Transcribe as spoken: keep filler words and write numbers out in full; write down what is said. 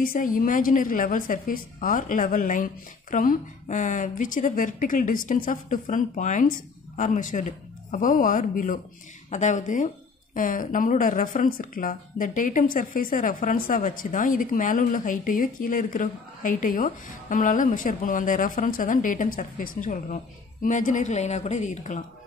Is a imaginary level surface or level line from uh, which the vertical distance of different points are measured above or below. அதாவது அஹ், நம்மளோட reference இருக்குல்ல, இந்த datum சர்ஃபேஸை ரெஃபரன்ஸாக வச்சு தான் இதுக்கு மேலே உள்ள ஹைட்டையோ கீழே இருக்கிற ஹைட்டையோ நம்மளால் மெஷர் பண்ணுவோம். அந்த ரெஃபரன்ஸை தான் டேட்டம் சர்ஃபேஸ்னு சொல்கிறோம். இமேஜினரி லைனாக கூட இது இருக்கலாம்.